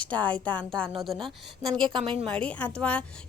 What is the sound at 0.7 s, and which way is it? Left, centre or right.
Speech, centre.